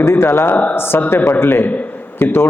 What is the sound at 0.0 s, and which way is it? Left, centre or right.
A man's voice, left.